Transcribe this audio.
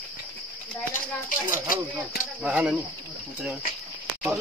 खान नि।